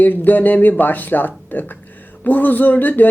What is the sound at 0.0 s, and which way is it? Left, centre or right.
Speech, left.